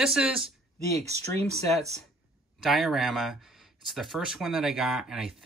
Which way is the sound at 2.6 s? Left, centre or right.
Centre.